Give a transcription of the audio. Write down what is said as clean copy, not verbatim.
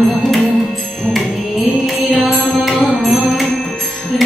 Hare Rama.